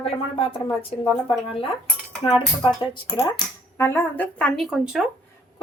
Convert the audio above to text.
அகலமான பாத்திரம் வச்சுருந்தாலும் பரவாயில்ல. நான் அடுப்பு பற்ற வச்சுக்கிறேன். நல்லா வந்து தண்ணி கொஞ்சம்.